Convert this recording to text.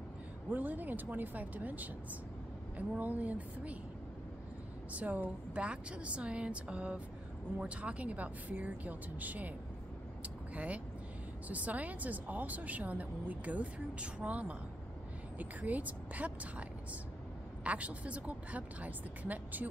We're living in 25 dimensions and we're only in 3. So back to the science of when we're talking about fear, guilt, and shame, okay? So science has also shown that when we go through trauma, it creates peptides, actual physical peptides that connect to